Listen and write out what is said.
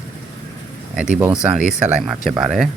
အဲဒီပုံစံလေးဆက်လိုက်မှာဖြစ်ပါတယ်။